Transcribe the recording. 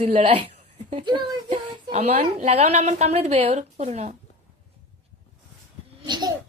লড়াই। আমান লাগাও না, আমান কামড়ে দিবে, ওরকম করো না।